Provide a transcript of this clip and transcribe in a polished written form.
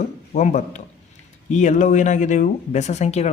9. ಈ ಎಲ್ಲವೂ ಏನಾಗಿದೆ? ಇವು ಬೆಸ ಸಂಖ್ಯೆಗಳ.